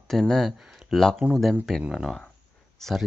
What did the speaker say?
වෙන ලකුණු දැන් පෙන්වනවා.